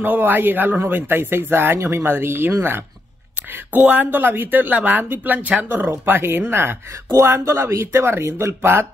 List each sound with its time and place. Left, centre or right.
0.0 s speech: right